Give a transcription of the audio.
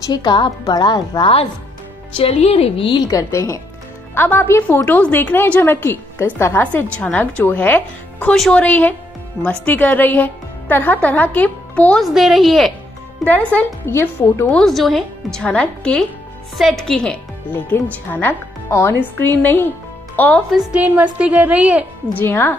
पीछे का बड़ा राज चलिए रिवील करते हैं। अब आप ये फोटोज देख रहे हैं झनक की, किस तरह से झनक जो है खुश हो रही है, मस्ती कर रही है, तरह तरह के पोज दे रही है। दरअसल ये फोटोज जो हैं झनक के सेट की हैं, लेकिन झनक ऑन स्क्रीन नहीं, ऑफ स्क्रीन मस्ती कर रही है। जी हाँ।